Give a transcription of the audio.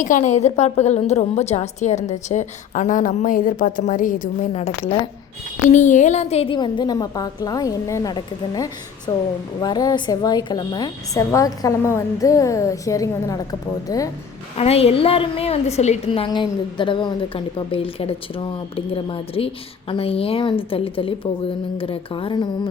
இன்னைக்கான எதிர்பார்ப்புகள் வந்து ரொம்ப ஜாஸ்தியாக இருந்துச்சு. ஆனால் நம்ம எதிர்பார்த்த மாதிரி எதுவுமே நடக்கலை. இனி 7ஆம் தேதி வந்து நம்ம பார்க்கலாம் என்ன நடக்குதுன்னு. ஸோ வர செவ்வாய்க்கிழமை வந்து ஹியரிங் வந்து நடக்க போகுது. ஆனால் எல்லாருமே வந்து சொல்லிட்டு இருந்தாங்க இந்த தடவை வந்து கண்டிப்பாக பெயில் கிடச்சிரும் அப்படிங்கிற மாதிரி. ஆனால் ஏன் வந்து தள்ளி தள்ளி போகுதுங்கிற காரணமும்.